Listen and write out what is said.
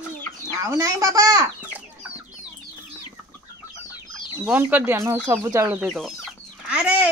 ଆଉ ନାହିଁ ବାବା। ବନ୍ଦ କରିଦିଅ, ନହେଲେ ସବୁ ଚାଉଳ ଦେଇଦବ। ଆରେ।